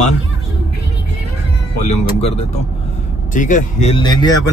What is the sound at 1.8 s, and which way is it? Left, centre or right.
Speech, left.